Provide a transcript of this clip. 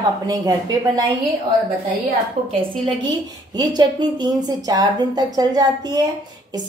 अपने घर पे बनाइए और बताइए आपको कैसी लगी। ये चटनी 3 से 4 दिन तक चल जाती है। इस।